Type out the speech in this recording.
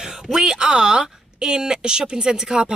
We are in a shopping centre car park.